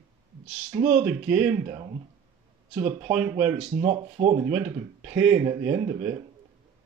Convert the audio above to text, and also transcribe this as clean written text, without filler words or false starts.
slow the game down to the point where it's not fun and you end up in pain at the end of it.